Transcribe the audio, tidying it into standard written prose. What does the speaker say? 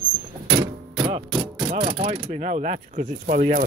Well, the height, we know that because it's by the yellow.